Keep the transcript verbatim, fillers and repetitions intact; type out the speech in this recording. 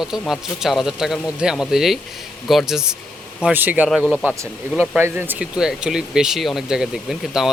কত? মাত্র চার হাজার টাকার মধ্যে আমাদের এই গর্জেস ফার্সি গাররাগুলো পাচ্ছেন। এগুলোর প্রাইস রেঞ্জ কিন্তু অ্যাকচুয়ালি বেশি অনেক জায়গায় দেখবেন, কিন্তু আমাদের।